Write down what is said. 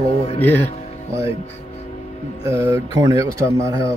Floyd. Yeah. Like, Cornette was talking about how